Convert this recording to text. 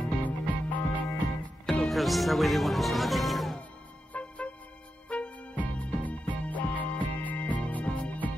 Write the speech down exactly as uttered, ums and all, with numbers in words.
Because that way they won't have so much.